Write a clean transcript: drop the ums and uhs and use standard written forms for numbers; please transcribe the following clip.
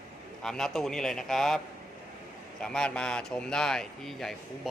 ตามหน้าตู้นี้เลยนะครับ สามารถมาชมได้ที่ใหญ่คูบ